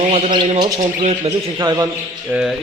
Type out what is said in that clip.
Normalde ben elime alıp kontrol etmedim çünkü hayvan